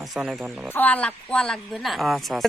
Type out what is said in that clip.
আচ্ছা, অনেক ধন্যবাদ। খাওয়া লাগবে না। আচ্ছা।